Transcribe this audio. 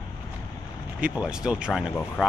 People are still trying to go across.